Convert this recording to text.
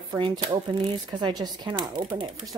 Frame to open these because I just cannot open it for some.